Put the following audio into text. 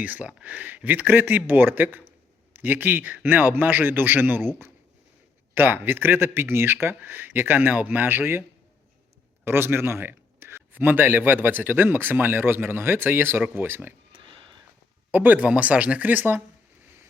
Крісла. Відкритий бортик, який не обмежує довжину рук, та відкрита підніжка, яка не обмежує розмір ноги. В моделі V21 максимальний розмір ноги — це є 48. Обидва масажних крісла.